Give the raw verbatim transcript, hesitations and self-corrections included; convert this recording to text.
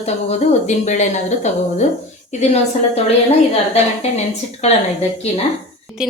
ತಗೋಬೋದು, ಉದ್ದಿನ ಬೇಳೆನಾದರೂ ತಗೋಬೋದು. ಇದನ್ನೊಂದ್ಸಲ ತೊಳೆಯೋಣ. ಇದು ಅರ್ಧ ಗಂಟೆ ನೆನೆಸಿಟ್ಕೊಳ್ಳೋಣ ಇದು ಅಕ್ಕಿನ.